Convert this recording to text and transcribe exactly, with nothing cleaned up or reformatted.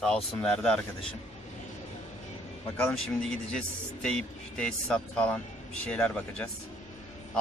Sağ olsun verdi arkadaşım. Bakalım şimdi gideceğiz. Teyip, tesisat falan bir şeyler bakacağız.